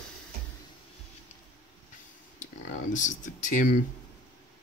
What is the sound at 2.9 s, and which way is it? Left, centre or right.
Speech, left.